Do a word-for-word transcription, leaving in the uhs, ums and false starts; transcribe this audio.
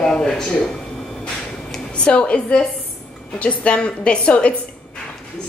Down there too. So is this just them? They, so it's. This